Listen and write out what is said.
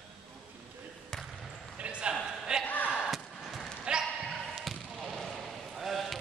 Hit it, Sam. Hit it. Hit it.